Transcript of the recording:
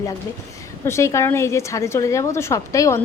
লাগবে। তো সেই কারণে এই যে ছাদে চলে যাব, তো সবটাই।